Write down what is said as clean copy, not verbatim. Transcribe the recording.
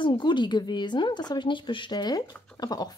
Ist ein Goodie gewesen. Das habe ich nicht bestellt, aber auch